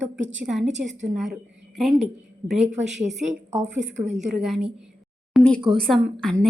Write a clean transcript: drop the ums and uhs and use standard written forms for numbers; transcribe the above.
పిచ్చిదాన్ని చేస్తున్నారు. రండి, బ్రేక్ఫాస్ట్ చేసి ఆఫీస్కి వెళ్దురు గాని. మీకోసం అన్నయ్య.